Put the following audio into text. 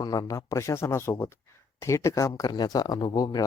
तरुणांना प्रशासनासोबत थेट काम करण्याचा अनुभव मिळाला.